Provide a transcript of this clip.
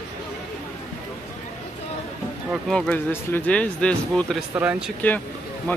Как много здесь людей. Здесь будут ресторанчики,